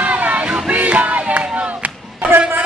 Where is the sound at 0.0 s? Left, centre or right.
Right.